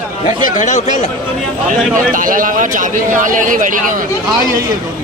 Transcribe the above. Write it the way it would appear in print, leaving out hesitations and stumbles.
घर से घड़ा उठा ला। ताला लगा, चाबी वहाँ ले गई बड़ी के वहाँ। हाँ यही है।